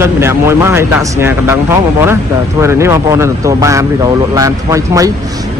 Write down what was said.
ចុចម្នាក់មួយមកហើយដាក់សញ្ញាកណ្ដឹងផងបងប្អូនណាតែធ្វើនេះបងប្អូននឹងទទួលបានវីដេអូលក់ឡានថ្មីថ្មី។